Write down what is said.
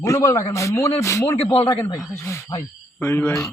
মনোবল রাখেন ভাই, মনকে বল রাখেন ভাই। ভাই। ভাই ভাই।